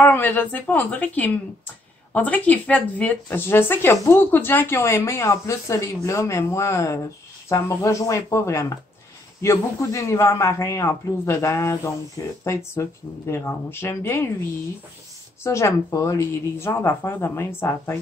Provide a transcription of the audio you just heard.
Mais je sais pas, on dirait qu'il est fait vite. Je sais qu'il y a beaucoup de gens qui ont aimé en plus ce livre-là, mais moi, ça me rejoint pas vraiment. Il y a beaucoup d'univers marins en plus dedans, donc peut-être ça qui me dérange. J'aime bien lui. Ça, j'aime pas. Les genres d'affaires de même, sa tête.